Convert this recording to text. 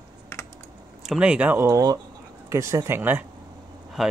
咁咧，而家我嘅 setting 咧。